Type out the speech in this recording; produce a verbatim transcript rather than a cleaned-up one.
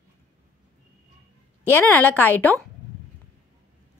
எண்ணெய் நல்லா காயட்டும்.